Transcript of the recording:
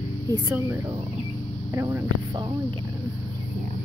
He's so little. I don't want him to fall again. Yeah.